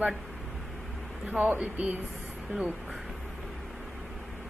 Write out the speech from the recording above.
How it is look.